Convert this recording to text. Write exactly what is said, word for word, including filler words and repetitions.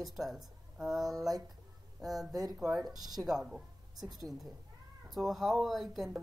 Styles, uh, like uh, they required Chicago sixteen थे. So how I can